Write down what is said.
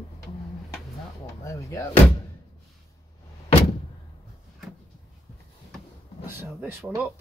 And that one, there we go. So this one up.